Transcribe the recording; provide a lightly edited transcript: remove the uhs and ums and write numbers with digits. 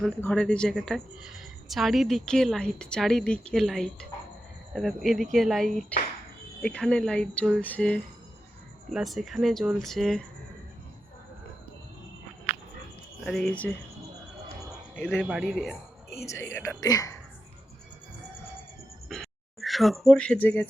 আমাদের ঘরের এই জায়গাটায় চারিদিকে লাইট, চারিদিকে লাইট। এদিকে লাইট, এখানে লাইট জ্বলছে, প্লাস এখানে জ্বলছে। আর এই যে এদের বাড়ির এই জায়গাটাতে শহর সেজে গেছে।